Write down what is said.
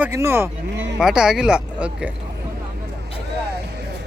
ಇನ್ನೂ ಪಾಠ ಆಗಿಲ್ಲ. ಓಕೆ.